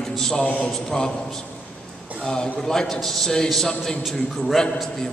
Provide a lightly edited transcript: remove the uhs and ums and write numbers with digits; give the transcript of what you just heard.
Can solve those problems. I would like to say something to correct the